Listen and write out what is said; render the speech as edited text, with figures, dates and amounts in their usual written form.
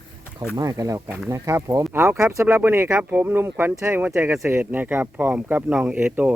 เข้ามากันแล้วกันนะครับผมเอาครับสำหรับวันนี้ครับผมหนุ่มขวัญชัยหัวใจเกษตรนะครับพร้อมกับน้องเอโต